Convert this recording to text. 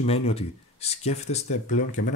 Σημαίνει ότι σκέφτεστε πλέον και με